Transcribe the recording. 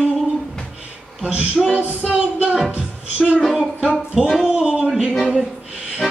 Пошел солдат в широкополе.